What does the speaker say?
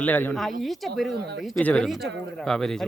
നല്ല കാര്യമാണ്. ഈച്ച പെരുകുന്നുണ്ട്. ഈച്ച ഈച്ച പെരുകുന്നു. കൂടുതലാണ്. പെരുകിച്ച.